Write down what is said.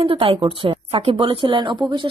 কিন্তু তাই করছে। সাকিব বলেছিলেন অপু বিশ্বাস।